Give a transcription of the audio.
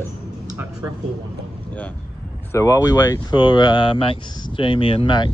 That truffle one. Yeah. So while we wait for Max, Jamie and Max.